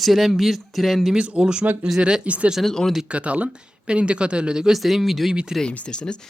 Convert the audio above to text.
Yükselen bir trendimiz oluşmak üzere, isterseniz onu dikkate alın. Ben indikatörle de göstereyim, videoyu bitireyim isterseniz.